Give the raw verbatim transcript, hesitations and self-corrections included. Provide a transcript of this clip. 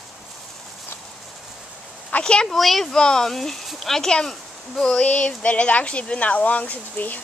I can't believe, um, I can't believe that it's actually been that long since we